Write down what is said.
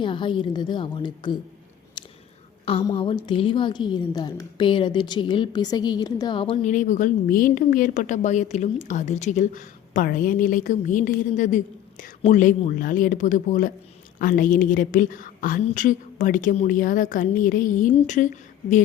இருந்தது அவனுக்கு. ஆம், அவன் தெளிவாகி இருந்தான். பேரதிர்ச்சியில் பிசகியிருந்த அவன் நினைவுகள் மீண்டும் ஏற்பட்ட பயத்திலும் அதிர்ச்சியில் பழைய நிலைக்கு மீண்டு இருந்தது. முல்லை முள்ளால் எடுப்பது போல. அன்னையின் இறப்பில் அன்று வடிக்க முடியாத கண்ணீரை இன்று.